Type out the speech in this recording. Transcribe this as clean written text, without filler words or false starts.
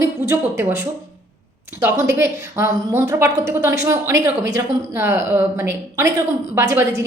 পুজো করতে বসো, তখন দেখবে মন্ত্রপাঠ করতে করতে অনেক সময় অনেক রকম এই যেরকম মানে অনেক রকম বাজে বাজে জিনিস।